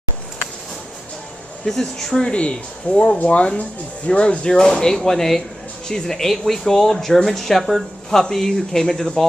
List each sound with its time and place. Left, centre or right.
1.7 s speech: centre
2.3 s speech: left
3.2 s speech: left
4.5 s speech: centre